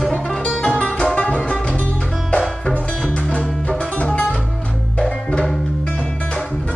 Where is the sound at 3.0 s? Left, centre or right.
Left.